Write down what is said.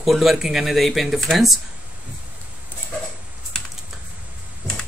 Cold working అనేది అయిపోయింది friends.